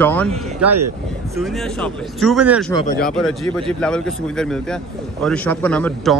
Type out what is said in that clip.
Don क्या ये? Souvenir shop है। सुवेनियर शॉप है जहाँ पर अजीब अजीब लेवल के सुवेनियर मिलते हैं और इस शॉप का नाम है।